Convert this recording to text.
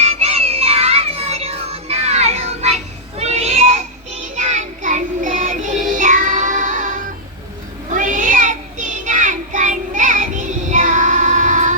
അതല്ലാതൊരു നാളുമായി ഉള്ളത്തി ഞാൻ കണ്ടതില്ല, ഉള്ളത്തി ഞാൻ കണ്ടതില്ല.